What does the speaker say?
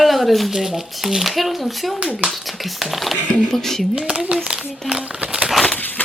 하려고 그랬는데 마침 새로 산 수영복이 도착했어요. 언박싱을 해보겠습니다.